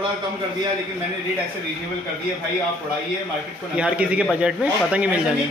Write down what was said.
थोड़ा कम कर दिया, लेकिन मैंने रेट ऐसे रीजनेबल कर दिया भाई, आप उड़ाइए मार्केट को। ये हर किसी के बजट में पतंगे मिल जाएंगे।